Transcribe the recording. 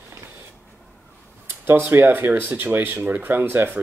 Thus, we have here a situation where the Crown's efforts